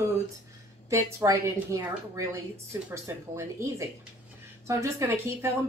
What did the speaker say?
Foods fits right in here, really super simple and easy. So I'm just going to keep filling.